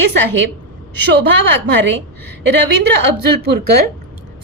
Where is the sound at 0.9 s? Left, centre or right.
Right.